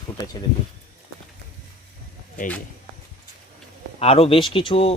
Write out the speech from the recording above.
ফুটেছে দেখুন। এই যে আরও বেশ কিছু।